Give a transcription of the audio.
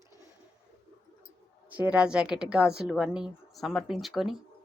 చీర, జాకెట్, గాజులు అన్నీ సమర్పించుకొని.